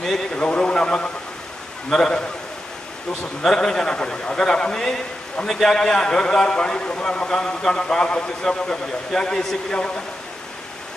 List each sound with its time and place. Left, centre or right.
0.0 s a man's voice: centre
0.4 s a man's voice: left
3.4 s a man's voice: centre